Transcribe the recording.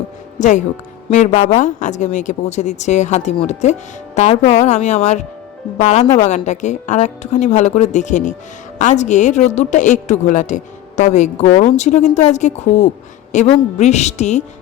যাই হোক, মেয়ের বাবা আজকে মেয়েকে পৌঁছে দিচ্ছে হাতিমোড়েতে। তারপর আমি আমার বারান্দা বাগানটাকে আর একটুখানি ভালো করে দেখে নিই। আজকে রোদ্দুরটা একটু ঘোলাটে, তবে গরম ছিল কিন্তু আজকে খুব, এবং বৃষ্টি।